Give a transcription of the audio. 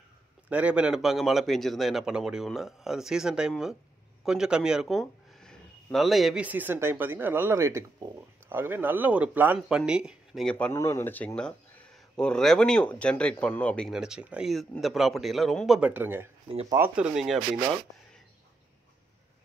நிறைய பேர் நினைப்பாங்க மழை பெஞ்சிருந்தால் என்ன பண்ண முடியும்னா, அது சீசன் டைம் கொஞ்சம் கம்மியாக இருக்கும். நல்ல heavy season time பார்த்திங்கன்னா நல்ல ரேட்டுக்கு போகும். ஆகவே நல்ல ஒரு பிளான் பண்ணி நீங்கள் பண்ணணும்னு நினச்சிங்கன்னா, ஒரு ரெவன்யூ ஜென்ரேட் பண்ணணும் அப்படின்னு நினச்சிங்கன்னா, இந்த ப்ராப்பர்ட்டியெல்லாம் ரொம்ப பெட்டருங்க. நீங்கள் பார்த்துருந்தீங்க அப்படின்னா.